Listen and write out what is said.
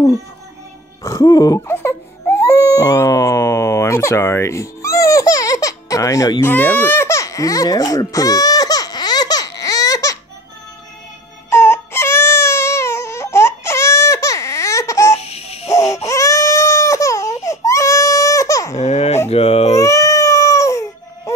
Poop. Oh, I'm sorry. I know, you never poop. There it goes.